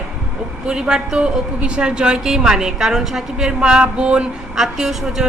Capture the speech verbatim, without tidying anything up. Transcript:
পরিবার তো অপু বিশ্বাস জয়কেই মানে, কারণ সাকিবের মা, বোন, আত্মীয় স্বজন।